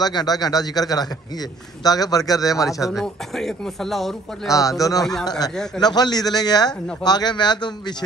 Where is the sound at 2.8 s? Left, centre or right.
Centre.